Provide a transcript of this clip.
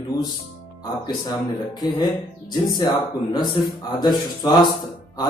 tools आपके सामने रखे हैं, जिनसे आपको न सिर्फ आदर्श स्वास्थ्य,